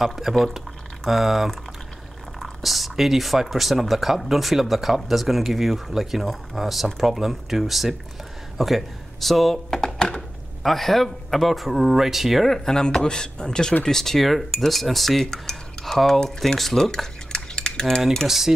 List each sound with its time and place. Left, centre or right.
0.0 s speech: centre
2.6 s speech: centre
10.6 s speech: centre
12.4 s cutlery: centre
16.3 s speech: centre
16.7 s cutlery: centre
18.2 s speech: centre